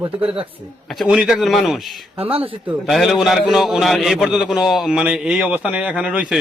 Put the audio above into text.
ভর্তি করে রাখছি। আচ্ছা, উনি তো একজন মানুষ। হ্যাঁ, মানুষই তো। তাহলে ওনার এই পর্যন্ত কোনো মানে এই অবস্থানে এখানে রয়েছে।